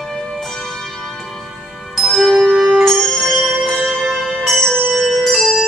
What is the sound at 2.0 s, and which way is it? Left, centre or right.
Music, centre.